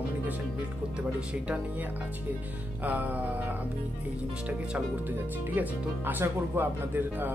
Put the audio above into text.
Communication build করতে পারি, সেটা নিয়ে আজকে আমি এই জিনিসটাকে চালু করতে যাচ্ছি, ঠিক আছে? তো আশা করব আপনাদের।